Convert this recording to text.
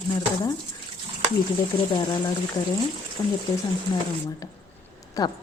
అంటున్నారు కదా, వీటి దగ్గరే బేరాలు అడుగుతారే అని చెప్పేసి అంటున్నారు అనమాట.